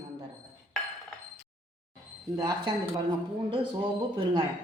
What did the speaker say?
வந்துடுறேன். இந்த அரைச்சாந்து பாருங்கள், பூண்டு, சோம்பு, பெருங்காயம்.